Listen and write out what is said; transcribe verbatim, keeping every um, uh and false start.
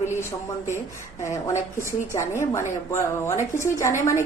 সম্বন্ধে অনেক কিছুই জানে, মানে অনেক কিছুই জানে মানে।